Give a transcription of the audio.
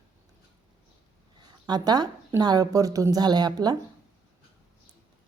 आता नारळ परतून झाला आहे आपला.